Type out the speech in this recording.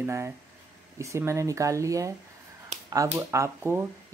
है। इसे मैंने निकाल लिया है। अब आपको